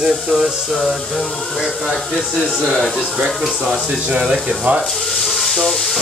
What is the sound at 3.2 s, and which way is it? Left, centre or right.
Speech, centre.